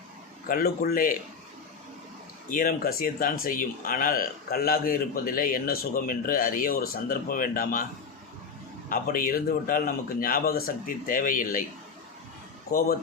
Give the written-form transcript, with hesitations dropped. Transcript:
கல்லுக்குள்ளே ஈரம் கசியத்தான் செய்யும். ஆனால் கல்லாக இருப்பதிலே என்ன சுகம் என்று அறிய ஒரு சந்தர்ப்பம் வேண்டாமா? அப்படி இருந்துவிட்டால் நமக்கு ஞாபக சக்தி தேவையில்லை. கோப.